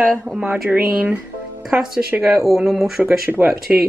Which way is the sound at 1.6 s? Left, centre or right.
Centre.